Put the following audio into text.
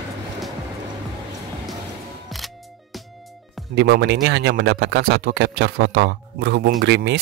Di momen ini hanya mendapatkan satu capture foto. Berhubung gerimis,